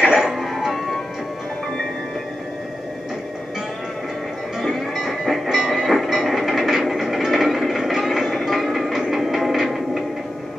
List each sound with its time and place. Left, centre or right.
0.0 s music: centre
0.7 s music: centre
4.6 s music: centre
8.3 s music: centre